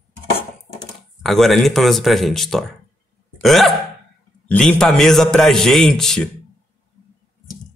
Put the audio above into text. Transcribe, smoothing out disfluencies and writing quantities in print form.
Agora limpa a mesa pra gente, Thor. Hã? Limpa a mesa pra gente!